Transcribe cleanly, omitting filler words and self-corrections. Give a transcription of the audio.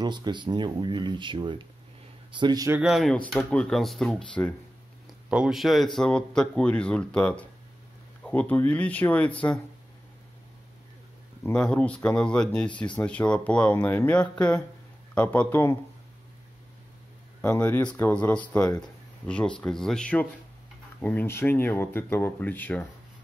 Жесткость не увеличивает. С рычагами вот с такой конструкцией получается вот такой результат. Ход увеличивается. Нагрузка на задней оси сначала плавная, мягкая, а потом она резко возрастает. Жесткость за счет уменьшения вот этого плеча.